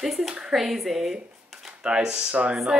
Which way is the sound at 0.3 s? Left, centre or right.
Right.